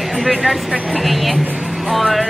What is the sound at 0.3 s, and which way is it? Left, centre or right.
Speech, centre.